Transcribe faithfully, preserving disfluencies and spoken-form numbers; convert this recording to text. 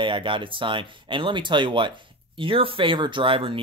I got it signed. And let me tell you what, your favorite driver needs.